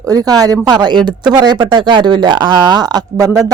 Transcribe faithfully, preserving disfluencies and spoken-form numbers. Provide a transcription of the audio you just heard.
ഒരു കാര്യം പറ എടുത്തു പറയപ്പെട്ട കാര്യമില്ല. ആ അക്ബറിന്റെ.